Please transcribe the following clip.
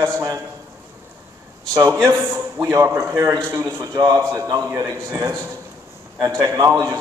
Assessment. So if we are preparing students for jobs that don't yet exist and technology is